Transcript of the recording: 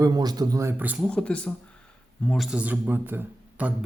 Ви можете до неї прислухатися, можете зробити так.